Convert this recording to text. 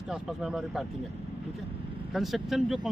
के आसपास में हमारी पार्किंग है, ठीक है। कंस्ट्रक्शन जो।